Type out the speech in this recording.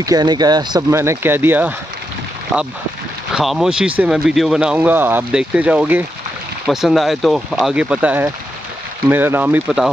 कहने का है सब मैंने कह दिया। अब खामोशी से मैं वीडियो बनाऊंगा, आप देखते जाओगे। पसंद आए तो आगे पता है, मेरा नाम भी पता।